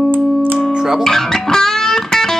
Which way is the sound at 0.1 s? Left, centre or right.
Right.